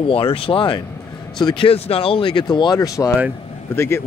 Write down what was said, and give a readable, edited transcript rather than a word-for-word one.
Water slide. So the kids not only get the water slide, but they get